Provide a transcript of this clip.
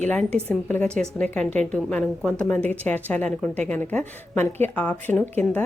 ఇలాంటి సింపుల్గా చేసుకునే కంటెంట్ మనం కొంతమందికి చేర్చాలి అనుకుంటే కనుక మనకి ఆప్షన్ కింద.